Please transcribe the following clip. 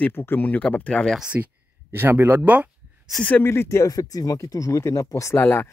Pou ke moun yo kapab travèse janbe lòt bò. Si se militè efektivman ki toujou rete nan pòs la la.